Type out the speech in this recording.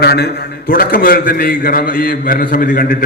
തുടക്കം മുതൽ തന്നെ ഈ ഭരണസമിതി കണ്ടിട്ട്.